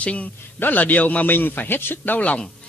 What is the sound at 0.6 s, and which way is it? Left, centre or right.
Speech, left.